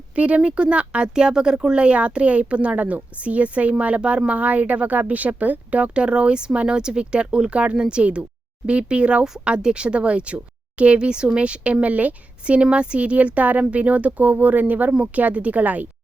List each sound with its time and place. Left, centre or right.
0.2 s a woman's voice: right
12.7 s a woman's voice: right